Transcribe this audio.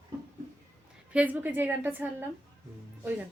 ফেসবুকে যে গানটা ছাড়লাম ওই গানটা।